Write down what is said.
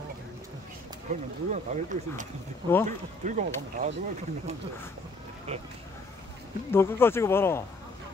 그거는 누구나 다 찍을 수 있는데. 어? 들고만 가면 다 누가 찍는데. 너 끝까지 찍어봐라.